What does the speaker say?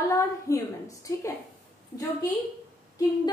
All are humans, ठीक है, जो कि किंगडम।